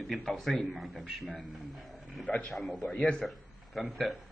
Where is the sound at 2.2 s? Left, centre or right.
Left.